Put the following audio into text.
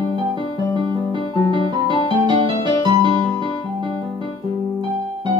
(no speech)